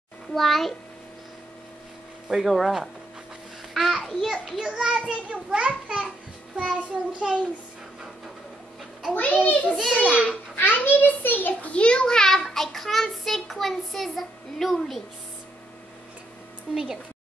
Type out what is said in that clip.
Right. Where you gonna write? You gotta take your blood pressure in case. We need to see. I need to see if you have a consequences, Lulis. Let me get.